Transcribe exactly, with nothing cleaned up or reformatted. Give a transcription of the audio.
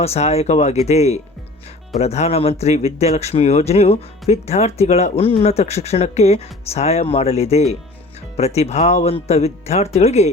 ಸಹಾಯಕವಾಗಿದೆ. ಪ್ರಧಾನಮಂತ್ರಿ ವಿದ್ಯಾಲಕ್ಷ್ಮಿ ಯೋಜನೆಯು ವಿದ್ಯಾರ್ಥಿಗಳ ಉನ್ನತ ಶಿಕ್ಷಣಕ್ಕೆ ಸಹಾಯ ಮಾಡಲಿದೆ. ಪ್ರತಿಭಾವಂತ ವಿದ್ಯಾರ್ಥಿಗಳಿಗೆ.